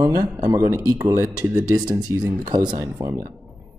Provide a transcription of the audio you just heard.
Formula, and we're going to equal it to the distance using the cosine formula.